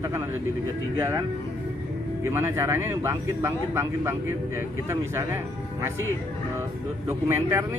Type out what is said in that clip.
Kita kan ada di Liga 3 kan. Gimana caranya bangkit, bangkit, bangkit, bangkit. Ya kita misalnya ngasih dokumenter nih.